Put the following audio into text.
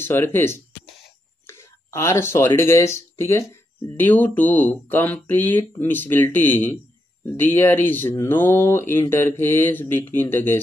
Surface are solid gas, ठीक है। Due to complete miscibility there is no interface between the gas.